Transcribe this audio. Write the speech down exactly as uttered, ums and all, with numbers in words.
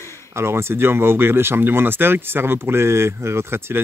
Alors on s'est dit on va ouvrir les chambres du monastère qui servent pour les retraites.